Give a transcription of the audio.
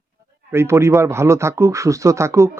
এই পরিবার ভালো থাকুক, সুস্থ থাকুক।